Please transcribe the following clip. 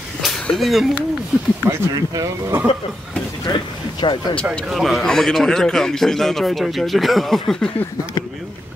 It didn't even move. My turn. Hell no. Try. Hell no. I'm gonna get no haircut. I'm sitting down on the floor. Try.